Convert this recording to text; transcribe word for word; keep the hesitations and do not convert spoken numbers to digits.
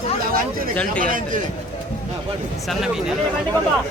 ಜಲ್ಟಿಗೆ ಹಾಕ್ತಾರೆ. ಸಣ್ಣ ಮೀನು.